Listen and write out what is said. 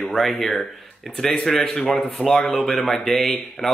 Right here. In today's video, I actually wanted to vlog a little bit of my day, and I